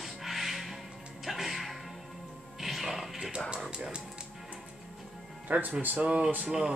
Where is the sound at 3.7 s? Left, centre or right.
Right.